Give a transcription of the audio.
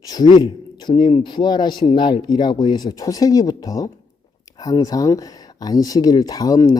주일, 주님 부활하신 날이라고 해서 초세기부터 항상 안식일 다음